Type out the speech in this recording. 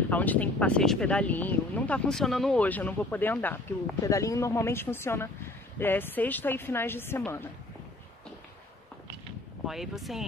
Onde tem passeio de pedalinho. Não tá funcionando hoje, eu não vou poder andar, porque o pedalinho normalmente funciona sexta e finais de semana. Ó, aí você